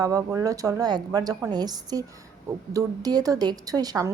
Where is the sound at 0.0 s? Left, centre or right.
Centre.